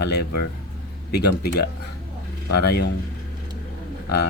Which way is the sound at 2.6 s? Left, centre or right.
Left.